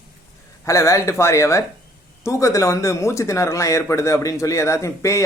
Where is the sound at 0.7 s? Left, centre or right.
Left.